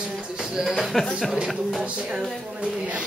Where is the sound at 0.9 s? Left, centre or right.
Centre.